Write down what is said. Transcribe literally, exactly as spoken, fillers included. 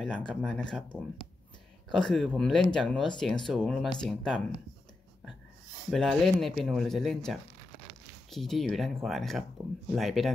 หลังกลับมานะครับผม ก็คือผมเล่นจากโน้ตเสียงสูงลงมาเสียงต่ำ เวลาเล่นในเปียโนเราจะเล่นจาก คีย์ที่อยู่ด้านขวานะครับผมไหลไปด้าน